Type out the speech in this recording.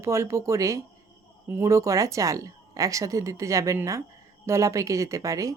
অল্প করে গুঁড়ো করা চাল, একসাথে দিতে যাবেন না, দলা পেকে যেতে পারে।